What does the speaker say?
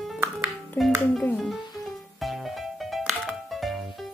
Twing, twing, twing.